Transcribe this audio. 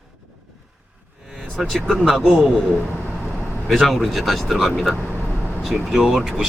네, 설치 끝나고 매장으로 이제 다시 들어갑니다. 지금 이렇게 보시면.